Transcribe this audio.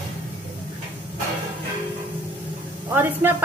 और इसमें।